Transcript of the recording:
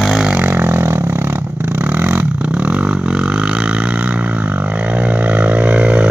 (no speech)